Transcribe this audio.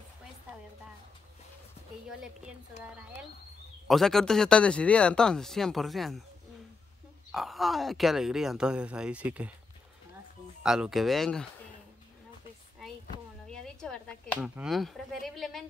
Respuesta, ¿verdad? Que yo le pienso dar a él. O sea que ahorita sí está decidida entonces, 100%. Ay, qué alegría, entonces ahí sí que a lo que venga. No, pues ahí como lo había dicho, ¿verdad? Que preferiblemente.